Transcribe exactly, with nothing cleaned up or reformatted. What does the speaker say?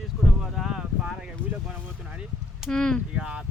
తీసుకుంటూ పోదా పార ఊళ్ళో కొనబోతున్నా అని. ఉమ్. ఇక.